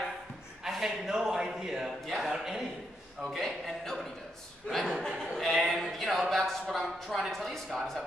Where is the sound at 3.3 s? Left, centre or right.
Centre.